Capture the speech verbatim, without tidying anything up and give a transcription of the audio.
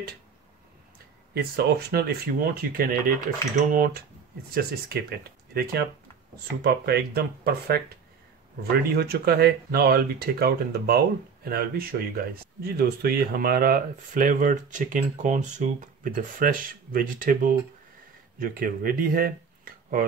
It's optional, if you want you can add it, if you don't want it's just skip it. देखिए आप, soup आपका एकदम perfect ready हो चुका है। Now I will be take out in the bowl and I will be show you guys. जी दोस्तों, ये हमारा flavoured chicken corn soup with the fresh vegetable जो कि रेडी है। और।